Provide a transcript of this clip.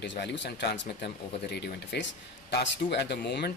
Values and transmit them over the radio interface. Task 2 at the moment.